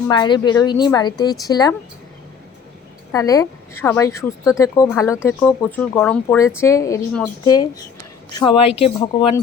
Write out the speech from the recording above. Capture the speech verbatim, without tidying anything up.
বাইরে বেরোইনি, বাড়িতেই ছিলাম। তাহলে সবাই সুস্থ থেকো, ভালো থেকো। প্রচুর গরম পড়েছে, এরই মধ্যে সবাইকে ভগবান।